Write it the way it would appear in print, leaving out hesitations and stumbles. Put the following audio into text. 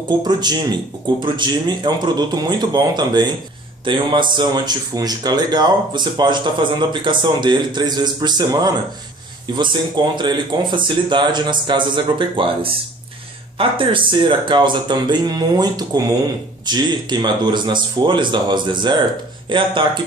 Cuprodime. O Cuprodime é um produto muito bom também, tem uma ação antifúngica legal, você pode estar fazendo a aplicação dele 3 vezes por semana e você encontra ele com facilidade nas casas agropecuárias. A terceira causa também muito comum de queimaduras nas folhas da rosa deserto é ataque